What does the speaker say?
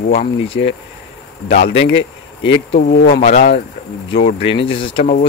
वो हम नीचे डाल देंगे। एक तो वो हमारा जो ड्रेनेज सिस्टम है वो।